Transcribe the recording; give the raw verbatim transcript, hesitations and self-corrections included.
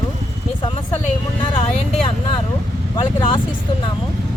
మీ సమస్యలు ఏమున్నా రాయండి అన్నారు. వాళ్ళకి రాసిస్తున్నాము.